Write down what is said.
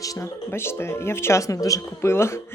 Бачите, я вчасно дуже купила.